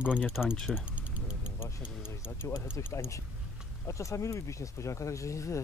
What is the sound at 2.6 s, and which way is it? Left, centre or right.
Speech, left.